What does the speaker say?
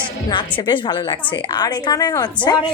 নাচছে, বেশ ভালো লাগছে। আর এখানে হচ্ছে।